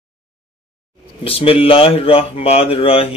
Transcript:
बिस्मिल्लाहिर्रहमानिर्रहीम।